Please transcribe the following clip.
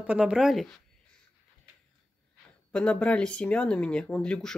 Понабрали. Понабрали семян у меня. Вон лягушек.